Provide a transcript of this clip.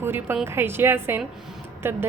पुरी पण खायची असेल तर.